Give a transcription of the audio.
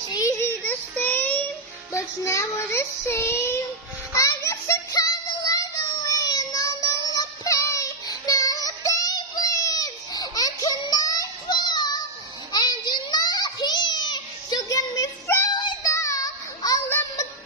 Easy the same, but it's never the same. I guess I kinda like the way and under the pain. Now the day bleeds and tonight fall, and you're not here to get me through it all. All of my